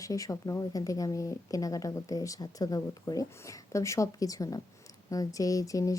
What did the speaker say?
স্বপ্ন, এখান থেকে আমি কেনাকাটা করতে স্বাচ্ছন্দ্য বোধ করি। তবে সব কিছু না, যেই জিনিস।